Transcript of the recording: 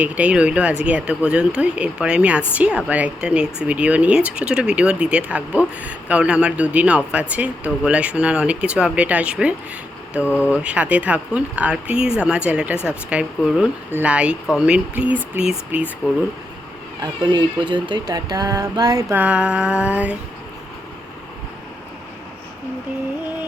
এটাই রইলো আজকে এত পর্যন্তই। এরপরে আমি আসছি আবার একটা নেক্সট ভিডিও নিয়ে। ছোটো ছোটো ভিডিও দিতে থাকবো, কারণ আমার দুদিন অফ আছে, তো গোলা সোনার অনেক কিছু আপডেট আসবে, তো সাথে থাকুন। আর প্লিজ আমার চ্যানেলটা সাবস্ক্রাইব করুন, like comment please please please করুন। এখন এই পর্যন্তই, tata, bye bye.